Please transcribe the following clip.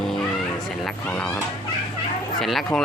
นี่แสนรักของเราครับ แสนรักของ